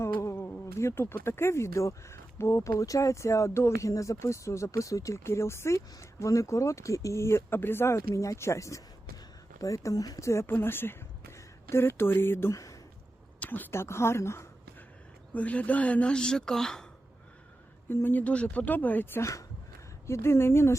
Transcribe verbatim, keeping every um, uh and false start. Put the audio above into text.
В YouTube таке відео, бо, виходить, я довгі не записую, записую тільки рілси, вони короткі і обрізають мене часть. Поэтому це я по нашій території йду. Ось так гарно виглядає наш Ж К. Він мені дуже подобається. Єдиний мінус,